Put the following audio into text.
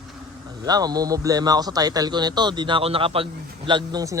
Ala, mamumblema ako sa title ko nito. Di na ako nakapag-vlog nung.